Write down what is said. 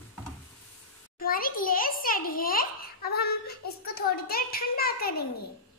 हमारी glaze ready है। अब हम इसको थोड़ी देर ठंडा करेंगे।